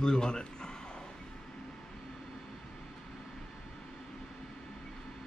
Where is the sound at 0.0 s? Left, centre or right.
Left.